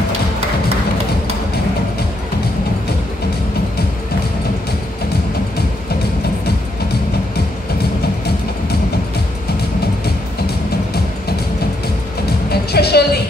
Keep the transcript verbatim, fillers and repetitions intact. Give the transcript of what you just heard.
Natricia Lee.